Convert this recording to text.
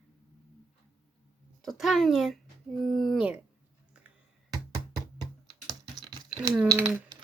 Totalnie nie wiem.